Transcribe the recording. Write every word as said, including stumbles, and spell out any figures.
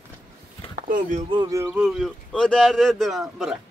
بو بیو بو بیو بو بیو. او درد من برا.